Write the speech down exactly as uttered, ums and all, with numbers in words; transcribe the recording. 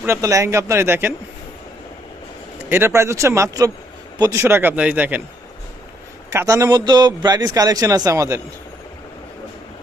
আপনার লেহেঙ্গা আপনার এই দেখেন, এটার প্রাইস হচ্ছে মাত্র পঁচিশশো টাকা। আপনার এই দেখেন, কাতানের মধ্যেও ব্রাইডিস কালেকশন আছে আমাদের।